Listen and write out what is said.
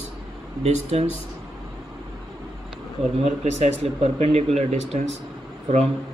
Distance, or more precisely perpendicular distance from